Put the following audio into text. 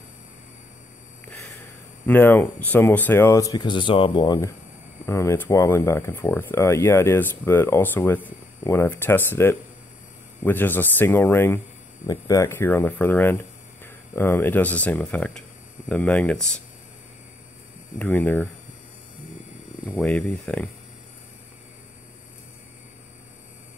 Now, some will say, oh, it's because it's oblong. It's wobbling back and forth. Yeah, it is, but also with when I've tested it with just a single ring, like back here on the further end, it does the same effect. The magnets doing their wavy thing.